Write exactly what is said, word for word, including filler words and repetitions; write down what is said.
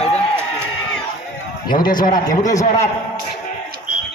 येऊ दे जोरात, येऊ दे जोरात.